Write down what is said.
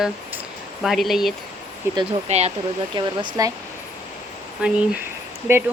भाडीला येत इथं झोप आहे. आता रोज झोक्यावर बसलाय आणि भेटू.